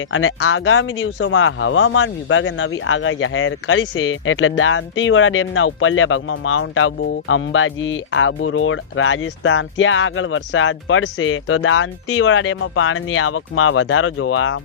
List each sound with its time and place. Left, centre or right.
0.1 s speech: left